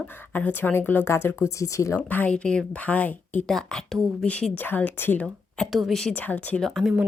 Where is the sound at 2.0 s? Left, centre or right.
Left.